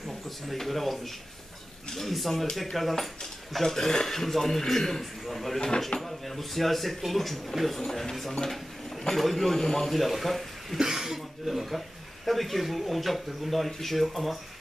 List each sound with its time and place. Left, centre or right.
0.6 s speech: centre
2.0 s a man's voice: centre
9.6 s a man's voice: centre
9.8 s speech: centre
10.8 s a sound: centre
11.4 s speech: centre